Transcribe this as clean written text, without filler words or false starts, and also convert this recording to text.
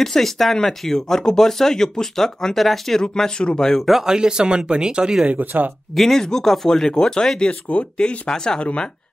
शीर्ष स्थानमा थियो। अर्को वर्ष यो पुस्तक अन्तर्राष्ट्रिय रूपमा सुरु भयो र अहिलेसम्म पनि चलिरहेको छ। Guinness book of world record 100 देशको 23 भाषाहरूमा।